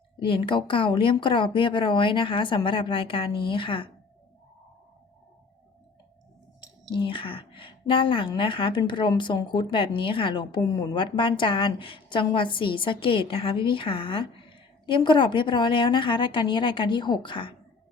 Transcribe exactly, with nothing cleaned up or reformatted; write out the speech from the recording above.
เหรียญเก่าๆเลี่ยมกรอบเรียบร้อยนะคะสำหรับรายการนี้ค่ะ นี่ค่ะ ด้านหลังนะคะเป็นพรมทรงครุฑแบบนี้ค่ะ หลวงปู่หมุนวัดบ้านจาน จังหวัดศรีสะเกษนะคะพี่พี่ขา เลี่ยมกรอบเรียบร้อยแล้วนะคะ รายการนี้รายการที่ หก ค่ะ